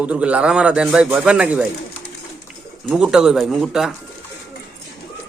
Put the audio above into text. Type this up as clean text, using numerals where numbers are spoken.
কবুতরকে লারা মারা দেন ভাই, ভয় পান নাকি ভাই? মুকুটটা কই ভাই, মুকুটটা?